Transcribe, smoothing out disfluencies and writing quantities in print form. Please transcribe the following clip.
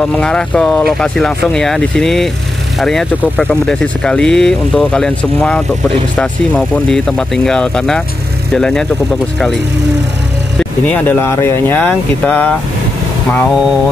Mengarah ke lokasi langsung ya. Di sini areanya cukup rekomendasi sekali untuk kalian semua untuk berinvestasi maupun di tempat tinggal karena jalannya cukup bagus sekali. Ini adalah areanya, kita mau